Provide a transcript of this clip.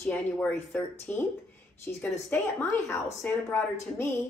January 13th. She's going to stay at my house. Santa brought her to me.